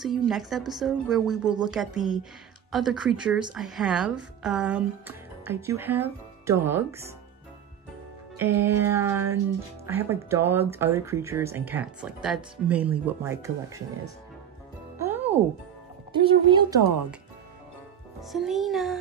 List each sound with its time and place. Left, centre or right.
0.0 s a woman's voice: centre
8.4 s a woman's voice: centre
15.0 s music: centre
16.1 s a woman's voice: centre
18.2 s a woman's voice: centre